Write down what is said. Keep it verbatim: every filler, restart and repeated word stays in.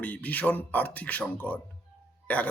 ভীষণ আর্থিক সংকট।